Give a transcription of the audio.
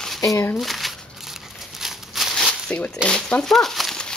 And see what's in this month's box.